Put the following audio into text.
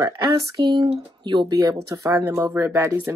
Asking, you'll be able to find them over at Baddies and